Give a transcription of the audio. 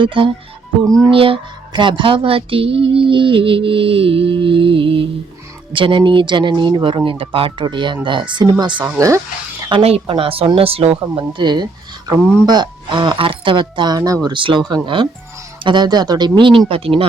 புண்ணிய பிரபவதி. ஜனனி ஜனனின்னு வருங்க இந்த பாட்டுடைய அந்த சினிமா சாங்கு. ஆனால் இப்போ நான் சொன்ன ஸ்லோகம் வந்து ரொம்ப அர்த்தவத்தான ஒரு ஸ்லோகங்க. அதாவது அதோடைய மீனிங் பார்த்தீங்கன்னா,